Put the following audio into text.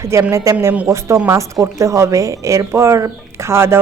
যেমনে তেমনে মুখস্থ মাস্ট করতে হবে। এরপর খাওয়া দাওয়া।